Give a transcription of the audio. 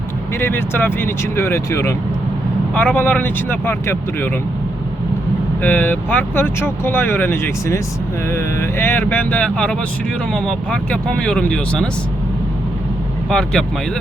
Birebir trafiğin içinde öğretiyorum. Arabaların içinde park yaptırıyorum. Parkları çok kolay öğreneceksiniz. Eğer ben de araba sürüyorum ama park yapamıyorum diyorsanız park yapmayı da